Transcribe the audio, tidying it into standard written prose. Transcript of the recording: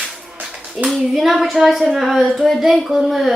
І війна почалася на той день, коли ми.